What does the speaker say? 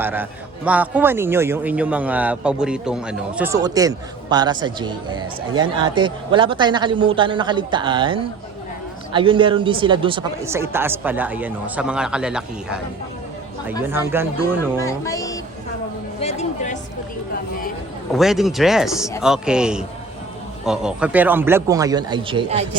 Para makuha ninyo yung inyong mga paboritong ano, susuotin para sa JS. Ayan ate, wala ba tayo nakalimutan o nakaligtaan? Ayun, meron din sila dun sa itaas pala, ayan oh, sa mga kalalakihan. Ayun, hanggang dun oh. May wedding dress po din kami. Wedding dress. Okay. Oo. Pero ang vlog ko ngayon ay JS.